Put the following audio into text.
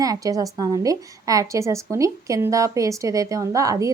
Add చేసేస్తున్నానండి. Add చేసేసుకుని కింద paste ఏదైతే ఉందో అది.